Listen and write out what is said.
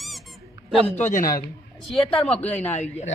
તો જઈને આવ્યો તું? ખેતરમાં જઈને આવી ગયા.